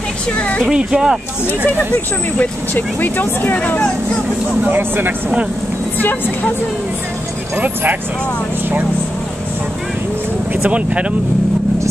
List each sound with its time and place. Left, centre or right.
0.7 s speech: centre
2.7 s speech: left
4.6 s speech: right
7.5 s speech: right
10.5 s speech: right